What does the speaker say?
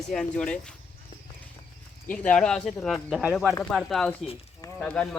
છે આની જોડે. એક દાડો આવશે તો દાડો પાડતો પાડતો આવશે. સગન.